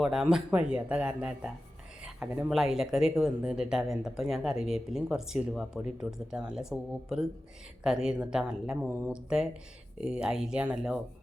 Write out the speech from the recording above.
ഓടാൻ വയ്യാത്ത കാരണമാട്ടാ. അങ്ങനെ നമ്മൾ അയിലക്കറിയൊക്കെ വെന്ത് കണ്ടിട്ടാ. വെന്തപ്പോൾ ഞാൻ കറിവേപ്പിലയും കുറച്ച് ഉലുവാപ്പൊടി ഇട്ട് കൊടുത്തിട്ടാ. നല്ല സൂപ്പർ കറി ഇരുന്നിട്ടാ. നല്ല മൂത്ത അയിലയാണല്ലോ.